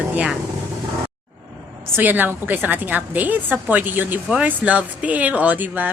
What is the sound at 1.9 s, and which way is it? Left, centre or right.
A woman's voice, right.